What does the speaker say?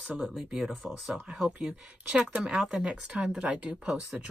Absolutely beautiful. So I hope you check them out the next time that I do post the